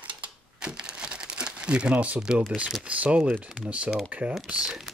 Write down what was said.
You can also build this with solid nacelle caps.